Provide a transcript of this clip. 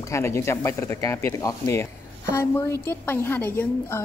ខាន់ដែលយើងចាំបាច់ត្រូវតែការពារទាំងអស់គ្នា។ ហើយមួយទៀតបញ្ហាដែលយើង